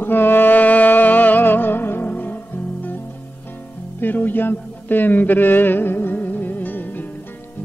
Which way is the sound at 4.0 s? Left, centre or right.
Left.